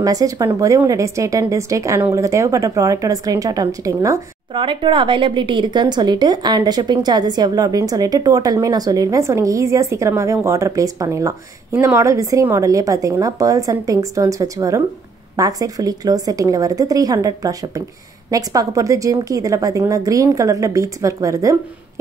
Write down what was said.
Message பண்ணும்போதே உங்களுடைய state and district and உங்களுக்கு தேவைப்படுற ப்ராடக்ட்டோட ஸ்க்ரீன்ஷாட் அனுப்பிச்சிட்டிங்கன்னா ப்ராடக்ட்டோட அவைலபிலிட்டி இருக்குன்னு சொல்லிட்டு and shipping charges எவ்வளோ அப்படின்னு சொல்லிட்டு டோட்டலுமே நான் சொல்லிடுவேன். ஸோ நீங்கள் ஈஸியாக சீக்கிரமாகவே உங்கள் ஆர்டர் ப்ளேஸ் பண்ணிடலாம். இந்த மாடல் விசிறி மாடல்லே பார்த்தீங்கன்னா pearls and pink stones வச்சு வரும். Back side fully close செட்டிங்கில் வருது. 300 plus shipping. Next பார்க்க போகிறது ஜிம்கி. இதில் பார்த்தீங்கன்னா க்ரீன் கலரில் பீட்ஸ் ஒர்க் வருது.